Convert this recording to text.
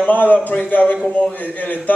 Llamada, praise God, ver cómo él está.